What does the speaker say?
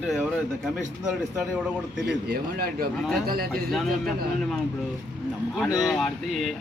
ఎవరో కమిషన్ ద్వారా ఇస్తాడో ఎవడో కూడా తెలియదు. ఏమన్నా డబ్బులు ఇచ్చేస్తా లేకపోతే పచ్చిదానం అమ్మేస్తున్నామండి మనం ఇప్పుడు. నమ్ముకోండి. ఆడితే.